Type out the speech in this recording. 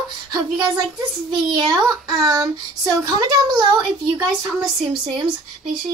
Hope you guys like this video. So comment down below if you guys found the Tsum Tsums. Make sure